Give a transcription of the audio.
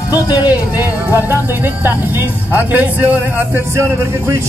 Noterete, guardando i dettagli, attenzione, attenzione, perché qui